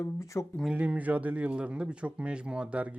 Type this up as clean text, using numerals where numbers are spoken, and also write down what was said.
Birçok milli mücadele yıllarında birçok mecmua, dergi.